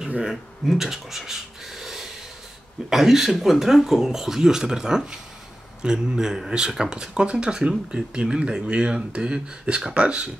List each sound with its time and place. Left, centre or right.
0.3 s speech: centre; by 10.3 s right